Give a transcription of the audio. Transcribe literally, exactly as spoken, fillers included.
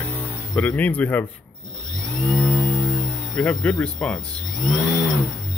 But it means we have we have good response.